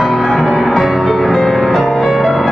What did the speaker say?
(no speech)